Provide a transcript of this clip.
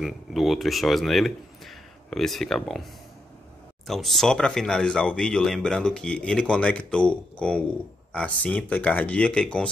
Do outro Shoss nele, para ver se fica bom. Então, só para finalizar o vídeo, lembrando que ele conectou com a cinta cardíaca e com o